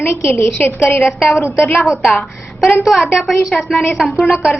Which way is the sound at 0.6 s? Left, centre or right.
Left.